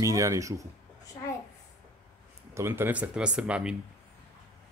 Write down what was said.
مين يعني يشوفه؟ مش عارف. طب انت نفسك تمثل مع مين؟